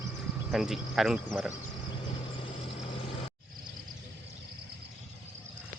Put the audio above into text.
நன்றி. அருண்குமரன்.